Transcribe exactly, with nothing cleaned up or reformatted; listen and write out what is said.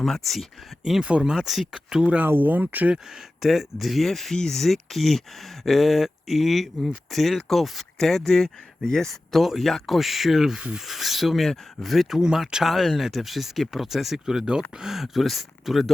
Informacji, informacji, która łączy te dwie fizyki i tylko wtedy jest to jakoś w sumie wytłumaczalne, te wszystkie procesy, które do, które, które do